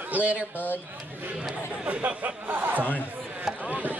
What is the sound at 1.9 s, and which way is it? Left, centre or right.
Speech, right.